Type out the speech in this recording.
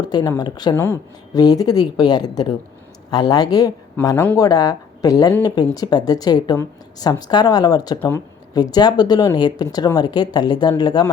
పూర్తయిన మరుక్షణం వేదిక దిగిపోయారిద్దరు. అలాగే మనం కూడా పిల్లల్ని పెంచి పెద్ద చేయటం, సంస్కారం అలవర్చటం, విద్యాబుద్ధులు నేర్పించడం వరకే తల్లిదండ్రులుగా.